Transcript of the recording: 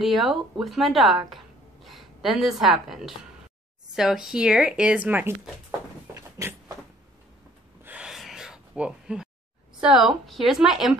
Video with my dog. Then this happened. So here is my... Whoa. So here's my